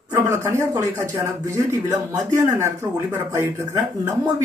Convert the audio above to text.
பிரபல தனியார் தொலைக்காட்சியான விஜய் டிவில மத்தியான நேரத்தில் ஒளிபரப்பாயிட்டு இருக்கிற நம்ம.